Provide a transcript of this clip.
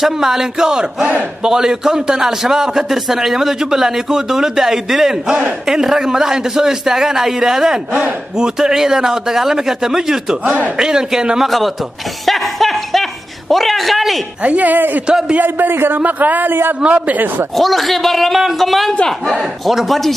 5 maalin ka hor 150 Al-Shabaab ka tirsan ciidamada Jubbaland iyo kuwa dowladda ay dileen, in rag madaxa inta soo istaagaan ay yidhaahdaan guuto ciidan ah oo dagaalami karta ma jirto, ciidankeenna ma qabato. Waryaa qaali. Hayehe, Etoobiyay berigana ma qaaliyaad noo bixisay. Khuluqii baarlamaanka maanta khudbadii.